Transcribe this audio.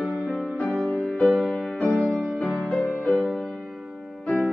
(no speech)